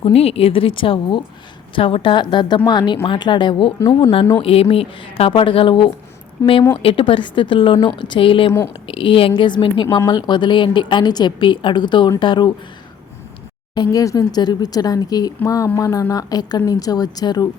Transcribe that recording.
ఎదిరించావు, చవట దద్దమ్మ అని మాట్లాడావు. నువ్వు నన్ను ఏమి కాపాడగలవు? మేము ఎట్టి పరిస్థితుల్లోనూ చేయలేము ఈ ఎంగేజ్మెంట్ని, మమ్మల్ని వదిలేయండి అని చెప్పి అడుగుతూ ఉంటారు. ఎంగేజ్మెంట్ జరిపించడానికి మా అమ్మ నాన్న ఎక్కడి నుంచో వచ్చారు.